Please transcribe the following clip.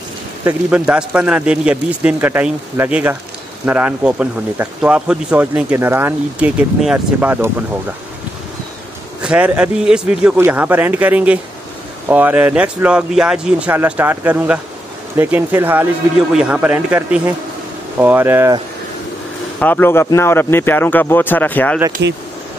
तकरीबन 10-15 दिन या 20 दिन का टाइम लगेगा नारान को ओपन होने तक। तो आप खुद ही सोच लें कि नारान ईद के कितने अरसे बाद ओपन होगा। खैर, अभी इस वीडियो को यहाँ पर एंड करेंगे और नेक्स्ट व्लॉग भी आज ही इंशाल्लाह स्टार्ट करूँगा, लेकिन फ़िलहाल इस वीडियो को यहाँ पर एंड करते हैं। और आप लोग अपना और अपने प्यारों का बहुत सारा ख्याल रखें।